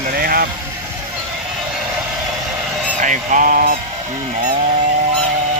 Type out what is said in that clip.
ตัวนี้ครับ ไอ้ครับมีหมอ